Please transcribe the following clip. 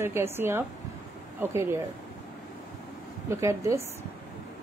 कैसी हैं आप? Okay dear, look at this.